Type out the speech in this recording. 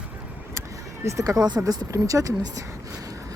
Есть така класна достопримечательность.